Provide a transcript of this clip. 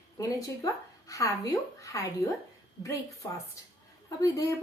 എങ്ങനെ ചോദിക്കുക? Have you had your breakfast? അപ്പൊ ഇതേ.